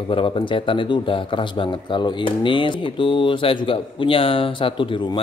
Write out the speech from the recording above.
Beberapa pencetan itu udah keras banget. Kalau ini itu saya juga punya satu di rumah.